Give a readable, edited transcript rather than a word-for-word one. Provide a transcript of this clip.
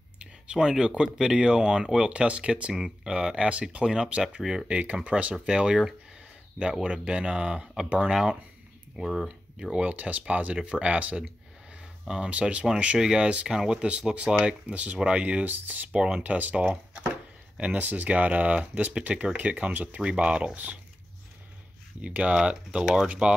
Just want to do a quick video on oil test kits and acid cleanups after a compressor failure that would have been a burnout where your oil test positive for acid. So I just want to show you guys kind of what this looks like. This is what I used, Sporlan Test-All. And this has got, this particular kit comes with three bottles. You got the large bottle.